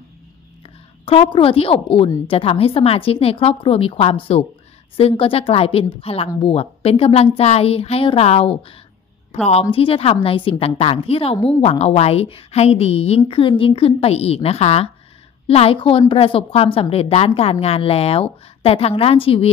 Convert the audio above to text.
ครอบครัวที่อบอุ่นจะทำให้สมาชิกในครอบครัวมีความสุข ซึ่งก็จะกลายเป็นพลังบวก เป็นกำลังใจให้เรา พร้อมที่จะทำในสิ่งต่างๆ ที่เรามุ่งหวังเอาไว้ให้ดียิ่งขึ้นยิ่งขึ้นไปอีกนะคะ หลายคนประสบความสำเร็จด้านการงานแล้ว แต่ทางด้านชีวิต